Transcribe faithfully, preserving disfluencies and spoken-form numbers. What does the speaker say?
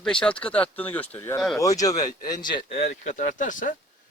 beş altı kat arttığını gösteriyor. Yani Evet. boyca ve ence eğer iki kat artarsa.